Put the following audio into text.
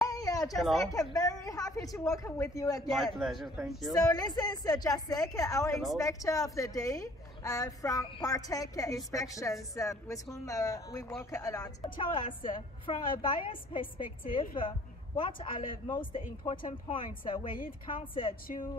Hey, Jacek, very happy to work with you again. My pleasure, thank you. So this is Jacek, our inspector of the day from Bartec Inspections, with whom we work a lot. Tell us, from a buyer's perspective, what are the most important points when it comes to